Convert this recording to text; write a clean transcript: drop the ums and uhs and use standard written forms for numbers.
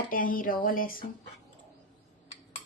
માટે અહીં રવો લેશું.